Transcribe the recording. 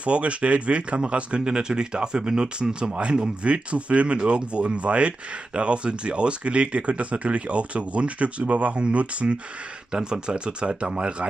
Vorgestellt. Wildkameras könnt ihr natürlich dafür benutzen, zum einen um Wild zu filmen, irgendwo im Wald. Darauf sind sie ausgelegt. Ihr könnt das natürlich auch zur Grundstücksüberwachung nutzen, dann von Zeit zu Zeit da mal rein.